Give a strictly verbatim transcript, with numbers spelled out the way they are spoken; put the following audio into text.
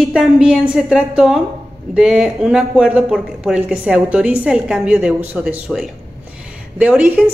Y también se trató de un acuerdo por, por el que se autoriza el cambio de uso de suelo. De origen.